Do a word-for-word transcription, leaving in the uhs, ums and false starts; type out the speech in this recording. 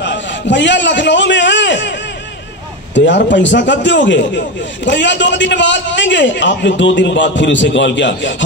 भैया लखनऊ में है। तो यार पैसा कब दोगे? भैया दो दिन बाद आएंगे। आपने दो दिन बाद फिर उसे कॉल किया।